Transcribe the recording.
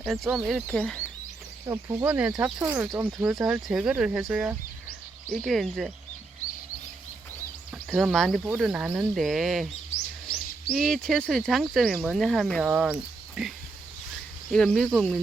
좀 이렇게 부근에 잡초를 좀 더 잘 제거를 해줘야 이게 이제 더 많이 불어나는데, 이 채소의 장점이 뭐냐 하면 이거 미국.